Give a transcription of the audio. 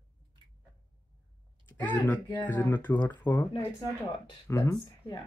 Is it not too hot for her? No, it's not hot. That's, yeah.